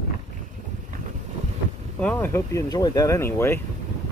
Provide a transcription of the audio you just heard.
Well, I hope you enjoyed that anyway.